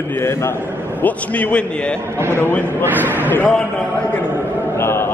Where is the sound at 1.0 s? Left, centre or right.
Left.